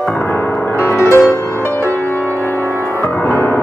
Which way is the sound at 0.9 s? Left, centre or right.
Left.